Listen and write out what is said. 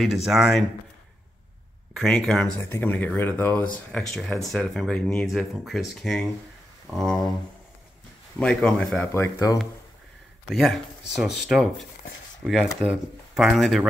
Design crank arms. I think I'm gonna get rid of those. Extra headset if anybody needs it from Chris King. Might go on my Fatbike though. But yeah, so stoked. We got finally the